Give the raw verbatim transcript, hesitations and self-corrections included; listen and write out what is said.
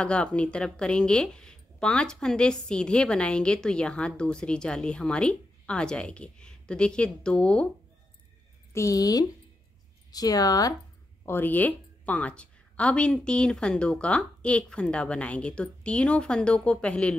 धागा अपनी तरफ करेंगे, पांच फंदे सीधे बनाएंगे तो यहाँ दूसरी जाली हमारी आ जाएगी। तो देखिए दो, तीन, चार और ये पांच। अब इन तीन फंदों का एक फंदा बनाएंगे। तो तीनों फंदों को पहले।